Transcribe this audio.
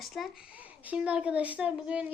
Şimdi arkadaşlar, bugün